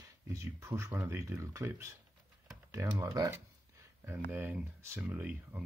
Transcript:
is you push one of these little clips down like that, and then similarly on